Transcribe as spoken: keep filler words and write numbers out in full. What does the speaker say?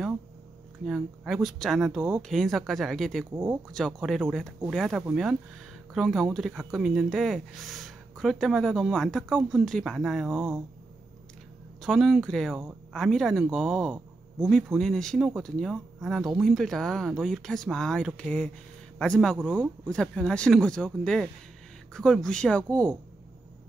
그냥 알고 싶지 않아도 개인사까지 알게 되고, 그죠? 거래를 오래, 오래 하다 보면 그런 경우들이 가끔 있는데 그럴 때마다 너무 안타까운 분들이 많아요. 저는 그래요. 암이라는 거 몸이 보내는 신호거든요. 아, 나 너무 힘들다. 너 이렇게 하지 마. 이렇게 마지막으로 의사표현 하시는 거죠. 근데 그걸 무시하고